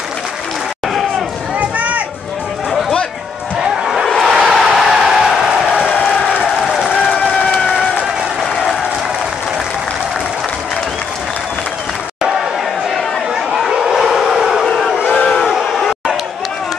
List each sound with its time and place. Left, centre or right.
1.6 s a sound: right
3.5 s a sound: centre
5.6 s music: centre
6.6 s run: centre
13.7 s howl: centre
15.0 s crowd: left